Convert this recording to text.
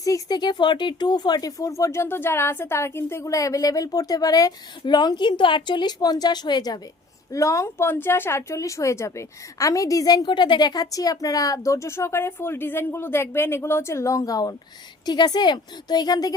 6 থেকে 42, 44 পর্যন্ত যারা আছে তারা কিন্তু এগুলো অ্যাভেলেবেল পড়তে পারে। লং কিন্তু 48, 50 হয়ে যাবে, লং 50, 48 হয়ে যাবে। আমি ডিজাইন কোটা দেখাচ্ছি, আপনারা ধৈর্য সহকারে ফুল ডিজাইনগুলো দেখবেন। এগুলো হচ্ছে লং গাউন, ঠিক আছে? তো এখান থেকে।